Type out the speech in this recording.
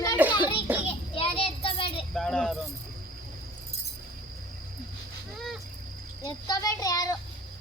ಯಾರು ಎತ್ಕೋಬೇಡ್ರಿ. ಬೇಡ ಯಾರು. ಎತ್ಕೋಬೇಡ್ರಿ ಯಾರು.